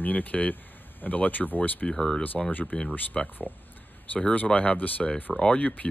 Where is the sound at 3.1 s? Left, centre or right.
Centre.